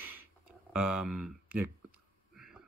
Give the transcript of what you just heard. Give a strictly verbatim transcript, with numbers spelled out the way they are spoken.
Um, yeah.